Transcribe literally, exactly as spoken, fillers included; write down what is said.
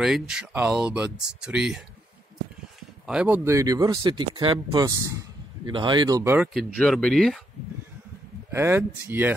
French almond tree. I'm on the university campus in Heidelberg in Germany, and yeah.